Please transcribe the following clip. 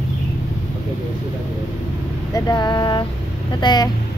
Oke guys, sudah guys. Dadah, Teteh.